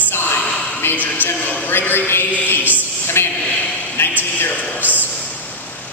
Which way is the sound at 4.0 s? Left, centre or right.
Left.